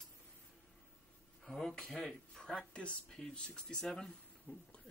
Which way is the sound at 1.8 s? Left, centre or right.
Centre.